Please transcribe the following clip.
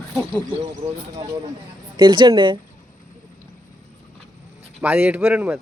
తెలుసండి, మాది ఏటిపోరండి మాది.